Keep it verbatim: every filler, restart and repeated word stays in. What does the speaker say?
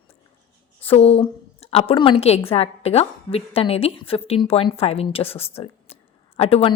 So అప్పుడు మనకి ఎగ్జాక్ట్గా విడ్త్ అనేది fifteen point five inches వస్తుంది. అటు వన్.